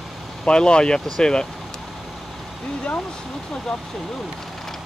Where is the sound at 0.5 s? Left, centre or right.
Left.